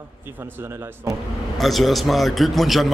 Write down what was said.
Wie fandest du deine Leistung? Also erstmal Glückwunsch an